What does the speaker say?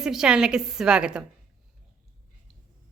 ఛానల్కి స్వాగతం.